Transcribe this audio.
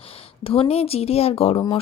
ধনে, জিরে আর গরম।